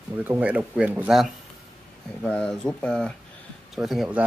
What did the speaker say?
Một cái công nghệ độc quyền của Giant và giúp cho thương hiệu Giant.